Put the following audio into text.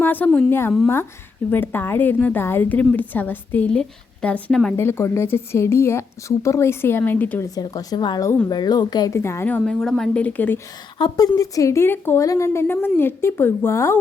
മാസം മുന്നേ അമ്മ ഇവിടെ താഴെ ഇരുന്ന് ദാരിദ്ര്യം പിടിച്ച അവസ്ഥയിൽ ടെറസിന്റെ മണ്ടയിൽ കൊണ്ടുവച്ച ചെടിയെ സൂപ്പർവൈസ് ചെയ്യാൻ വേണ്ടിയിട്ട് വിളിച്ചതാണ്. കുറച്ച് വളവും വെള്ളവും ഒക്കെ ആയിട്ട് ഞാനും അമ്മയും കൂടെ മണ്ടയിൽ കയറി. അപ്പോൾ ഇതിന്റെ ചെടിയുടെ കോലം കണ്ട് എന്റെ അമ്മ ഞെട്ടിപ്പോയി. വാ.